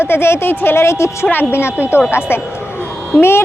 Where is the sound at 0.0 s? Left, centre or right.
Left.